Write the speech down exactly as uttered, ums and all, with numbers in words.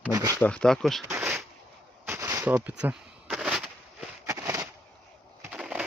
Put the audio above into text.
На дошках також топиться.